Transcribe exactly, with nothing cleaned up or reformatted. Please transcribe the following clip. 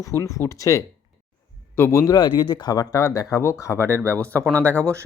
ফুল ফুটছে। তো বন্ধুরা, আজকে যে খাবার টাবার দেখাবো, খাবারের ব্যবস্থাপনা দেখাবো।